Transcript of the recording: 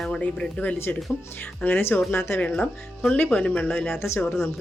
കൂടെ ഈ ബ്രെഡ് വലിച്ചെടുക്കും. അങ്ങനെ ചോറിനകത്തെ വെള്ളം തുള്ളി പോലും വെള്ളമില്ലാത്ത ചോറ് നമുക്ക്.